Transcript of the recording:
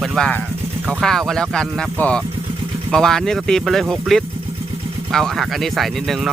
เป็นว่าคร่าวๆก็แล้วกันนะครับก็ เมื่อวานนี้ก็ตีไปเลย6 ลิตร เอาหักอันนี้ใส่นิดนึงเนาะ